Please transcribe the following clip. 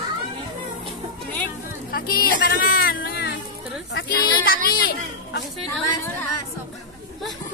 Kaki barengan, lengan. Terus? Kaki, kaki. Bebas, bebas.